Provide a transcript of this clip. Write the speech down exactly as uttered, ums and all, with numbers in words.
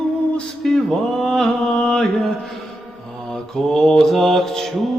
Співає, а козак.